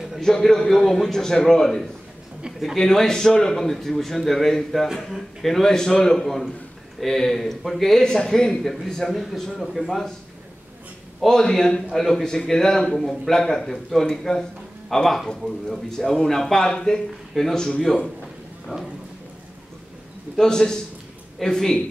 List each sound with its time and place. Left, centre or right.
0.2 s a man's voice: centre
11.2 s a man's voice: centre
18.7 s speech: centre
20.3 s a man's voice: centre